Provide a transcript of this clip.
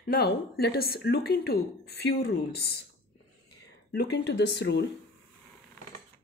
Now let us look into few rules. Look into this rule.